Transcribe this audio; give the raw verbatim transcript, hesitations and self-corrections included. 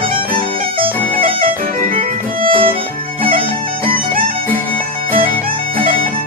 (no speech)